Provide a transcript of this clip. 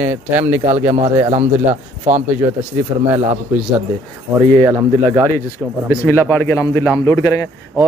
Time निकाल के हमारे अल्हम्दुलिल्लाह फार्म पे जो है तशरीफ़ फरमाया, अल्लाह आपको इज़्ज़त दे। और ये अल्हम्दुलिल्लाह गाड़ी जिसके ऊपर बिस्मिल्लाह पढ़ के अल्हम्दुलिल्लाह हम लोड करेंगे। और।